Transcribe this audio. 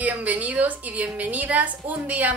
Bienvenidos y bienvenidas un día